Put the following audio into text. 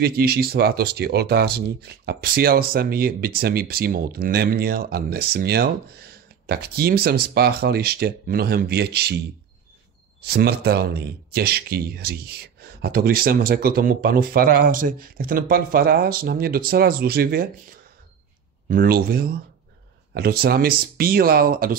Nejsvětější svátosti oltářní a přijal jsem ji, byť jsem ji přijmout neměl a nesměl, tak tím jsem spáchal ještě mnohem větší, smrtelný, těžký hřích. A to, když jsem řekl tomu panu faráři, tak ten pan farář na mě docela zuřivě mluvil a docela mi spílal a